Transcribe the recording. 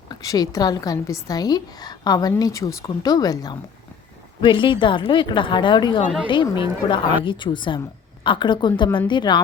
క్షేత్రాలు కనిపిస్తాయి. అవన్నీ చూసుకుంటూ వెళ్దాము. వెళ్ళే దారిలో ఇక్కడ హడావుడిగా ఉంటే మేము కూడా ఆగి చూసాము. అక్కడ కొంతమంది.